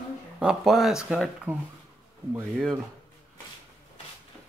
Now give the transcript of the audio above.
Rapaz, quarto com banheiro.